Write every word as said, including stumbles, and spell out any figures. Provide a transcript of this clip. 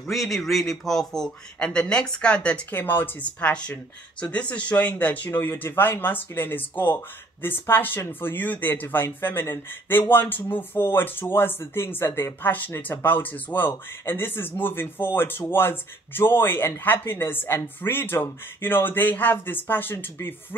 Really, really powerful. And the next card that came out is passion. So this is showing that, you know, your divine masculine is got this passion for you, their divine feminine. They want to move forward towards the things that they're passionate about as well. And this is moving forward towards joy and happiness and freedom. You know, they have this passion to be free.